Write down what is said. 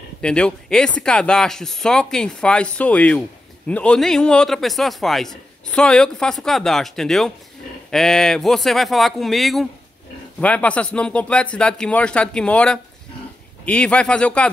Entendeu? Esse cadastro só quem faz sou eu. Ou nenhuma outra pessoa faz. Só eu que faço o cadastro, entendeu? Você vai falar comigo, vai passar seu nome completo, cidade que mora, estado que mora, e vai fazer o cadastro.